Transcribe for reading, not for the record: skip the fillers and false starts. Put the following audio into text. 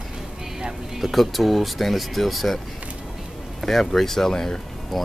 The Cook Tools stainless steel set. They have great selling here.